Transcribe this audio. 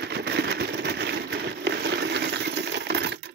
(no speech)